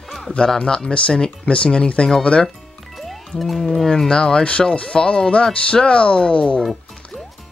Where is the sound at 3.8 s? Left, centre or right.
Centre.